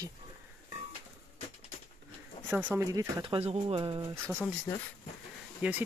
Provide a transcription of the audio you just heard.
500 ml à 3,79 €. Il y a aussi